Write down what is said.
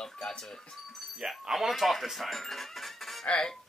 Got to it. Yeah, I want to talk this time. Alright.